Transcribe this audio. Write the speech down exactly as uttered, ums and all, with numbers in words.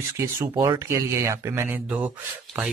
इसके सपोर्ट के लिए यहाँ पे मैंने दो पाइप।